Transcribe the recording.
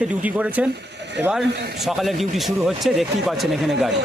Duty করেছেন, এবার সকালে ডিউটি শুরু হচ্ছে, দেখতেই পাচ্ছেন এখানে গাড়ি।